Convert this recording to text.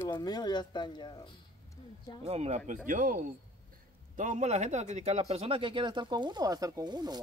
Los míos ya están ya. No, hombre, pues yo. Todo la gente va a criticar. La persona que quiere estar con uno va a estar con uno.